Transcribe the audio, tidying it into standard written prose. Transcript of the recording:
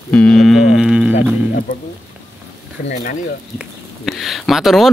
Apa ku semenan ya. Matur nuwun.